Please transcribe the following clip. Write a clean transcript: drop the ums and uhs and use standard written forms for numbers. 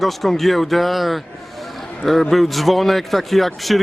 Chicagowską giełdę. Był dzwonek taki jak przy